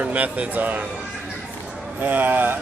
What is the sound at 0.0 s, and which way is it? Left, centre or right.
Speech, right.